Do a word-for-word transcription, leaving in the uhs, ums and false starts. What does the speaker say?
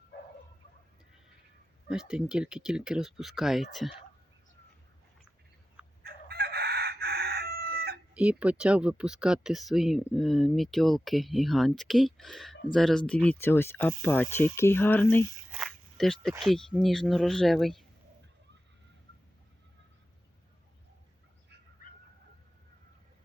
Бачите, він тільки-тільки розпускається. І почав випускати свої мітьолки гігантський. Зараз дивіться, ось апачі, який гарний. Теж такий ніжно-рожевий.